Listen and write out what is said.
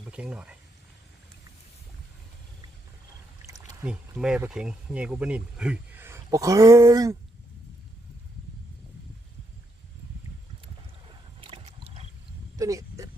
ปลาเข็งหน่อย นี่แม่ปลาเข็งใหญ่กว่าปลานิลเฮ้ยปลาเข็ง ตัวนี้